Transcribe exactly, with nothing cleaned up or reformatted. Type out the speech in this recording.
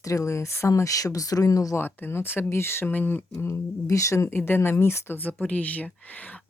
Обстріли, саме щоб зруйнувати. Ну, це більше мені, більше йде на місто Запоріжжя.